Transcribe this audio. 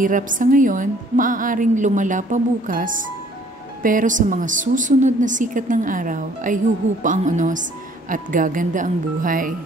Hirap sa ngayon, maaaring lumala pa bukas, pero sa mga susunod na sikat ng araw ay huhupa ang unos at gaganda ang buhay.